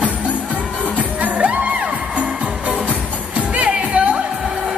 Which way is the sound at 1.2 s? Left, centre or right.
Right.